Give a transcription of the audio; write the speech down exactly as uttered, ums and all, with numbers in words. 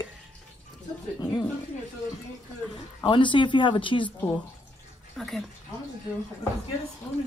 Mm. I want to see if you have a cheese pull. Okay. Just get a spoon.